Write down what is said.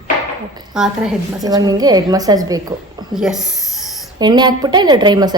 ಆ ಥರ head massage. ಇವಾಗ ನಿಮಗೆ ಹೆಡ್ ಮಸಾಜ್ ಬೇಕು. ಎಸ್. ಎಣ್ಣೆ ಹಾಕ್ಬಿಟ್ಟೆ ಇಲ್ಲ ಡ್ರೈ ಮಸಾಜ್?